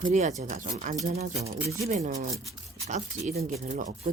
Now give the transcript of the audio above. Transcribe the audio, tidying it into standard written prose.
그래야 제가 좀 안전하죠. 우리 집에는 깍지 이런 게 별로 없거든요.